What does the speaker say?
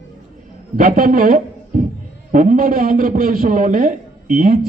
గతంలో ఉమ్మడి ఆంధ్రప్రదేశ్లోనే ఈ